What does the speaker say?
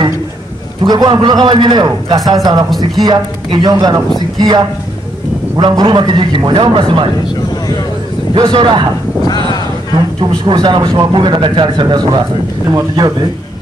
Tungekuwa na mkutano kama hivi leo, Kasansa anakusikia, Inyonga anakusikia, unanguruma kijiji kimoja, au mnasemaje? Hiyo sio raha. Tumshukuru sana Mheshimiwa Mbunge na Daktari Samia Suluhu Hassan. Mwatujobe.